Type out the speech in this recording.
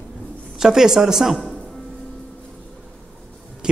Já fez essa oração?